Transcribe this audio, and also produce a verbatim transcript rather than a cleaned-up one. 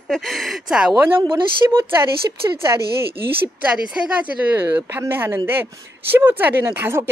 자, 원형분은 십오짜리, 십칠짜리, 이십짜리 세 가지를 판매하는데 십오짜리는 다섯 개.